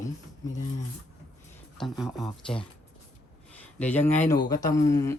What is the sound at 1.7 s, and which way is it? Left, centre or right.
Speech, centre.